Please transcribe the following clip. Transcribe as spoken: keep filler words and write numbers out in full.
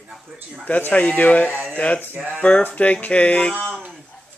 Now put it to your mouth. That's how you do it. Yeah, there you That's go. birthday cake. Mm.